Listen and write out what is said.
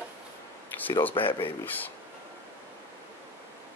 See those bad babies.